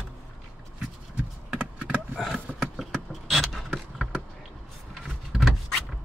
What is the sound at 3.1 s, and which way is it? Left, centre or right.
Vehicle, centre.